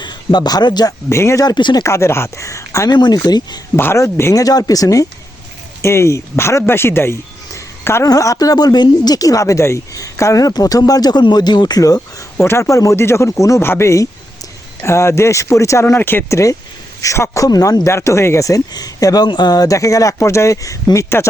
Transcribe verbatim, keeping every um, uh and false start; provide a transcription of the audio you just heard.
বা ভারত যা ভেঙে যাওয়ার পিছনে কাদের হাত? আমি মনে করি ভারত ভেঙে যাওয়ার পিছনে এই ভারতবাসী দায়ী। কারণ আপনারা বলবেন যে কীভাবে দায়ী? কারণ হলো প্রথমবার যখন মোদি উঠল, ওঠার পর মোদি যখন কোনোভাবেই দেশ পরিচালনার ক্ষেত্রে সক্ষম নন, ব্যর্থ হয়ে গেছেন এবং দেখা গেল এক পর্যায়ে মিথ্যাচার।